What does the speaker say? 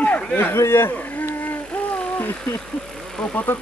Нихуя. О, поток.